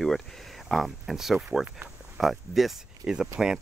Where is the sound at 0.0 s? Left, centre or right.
Centre.